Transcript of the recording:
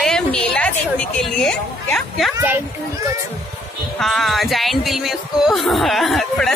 मेला देखने के लिए। क्या क्या? जायंट व्हील को। हाँ, जायंट व्हील में उसको थोड़ा।